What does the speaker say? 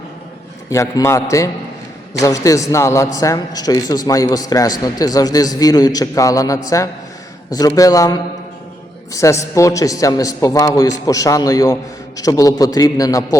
Як мати, завжди знала це, що Ісус має воскреснути, завжди з вірою чекала на це, зробила все з почестями, з повагою, з пошаною, що було потрібне на.